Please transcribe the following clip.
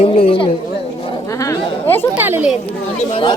ఏ చుట్టాలు లేదు.